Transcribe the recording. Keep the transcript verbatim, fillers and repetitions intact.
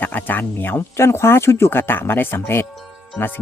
จากอาจารย์เหมียว จนคว้าชุดยูกาตะมาได้สำเร็จ นั่น